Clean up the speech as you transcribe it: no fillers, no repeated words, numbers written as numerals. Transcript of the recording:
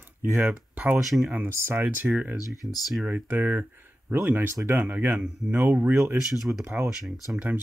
You have polishing on the sides here, as you can see right there. Really nicely done. Again, no real issues with the polishing. Sometimes